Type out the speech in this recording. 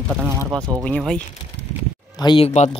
पतंग हमारे पास हो गई है भाई। भाई एक बात।